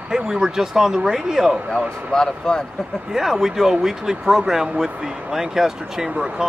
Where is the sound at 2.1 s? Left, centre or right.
Centre.